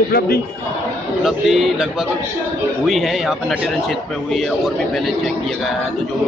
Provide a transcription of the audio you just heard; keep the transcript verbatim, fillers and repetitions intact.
उपलब्धि उपलब्धि लगभग हुई है, यहाँ पर नटेरन क्षेत्र में हुई है और भी पहले चेक किया गया है, तो जो।